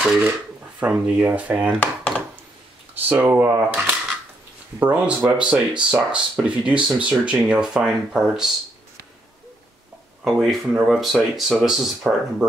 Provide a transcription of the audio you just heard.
It from the fan. So Broan's website sucks, but if you do some searching, you'll find parts away from their website. So this is the part number.